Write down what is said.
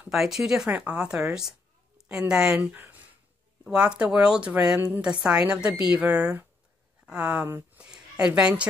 By two different authors. And then Walk the World's Rim, The Sign of the Beaver, Adventure.